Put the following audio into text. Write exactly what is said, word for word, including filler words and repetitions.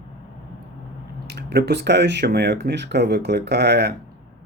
Припускаю, що моя книжка викликає.